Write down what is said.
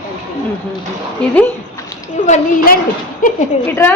ఇది ఇవన్నీ ఇలాంటి. ఇట్రా.